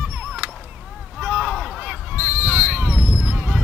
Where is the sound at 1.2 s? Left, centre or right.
Right.